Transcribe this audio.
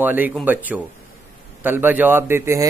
वालेकुम बच्चों। तलबा जवाब देते हैं।